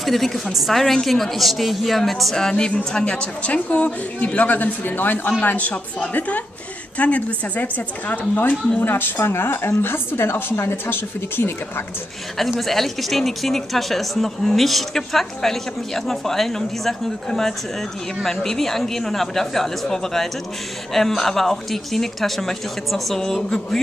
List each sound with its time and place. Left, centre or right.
0.0 s a woman's voice: centre; by 11.8 s left
12.4 s speech: centre